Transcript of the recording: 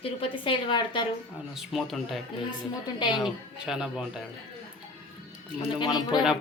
Tirupati side వాడతారు. అవును, smooth ఉంటాయి. స్మూత్ ఉంటాయని. చాలా బాగుంటాయి. ముందు మనం పోయిన.